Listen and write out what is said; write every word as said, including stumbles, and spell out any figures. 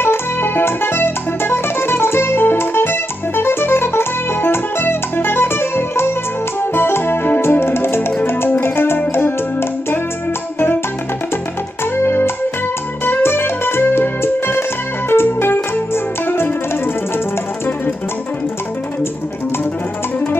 (no speech)